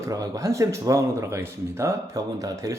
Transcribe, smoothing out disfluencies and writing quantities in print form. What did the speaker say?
들어가고 한샘 주방으로 들어가 있습니다. 벽은 다 대리.